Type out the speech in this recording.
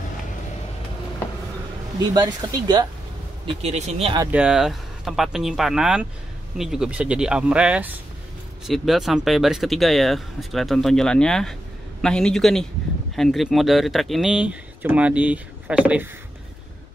Di baris ketiga di kiri sini ada tempat penyimpanan. Ini juga bisa jadi armrest, seat belt sampai baris ketiga ya, masih kelihatan tonjolannya. Nah, ini juga nih hand grip model retract ini cuma di facelift.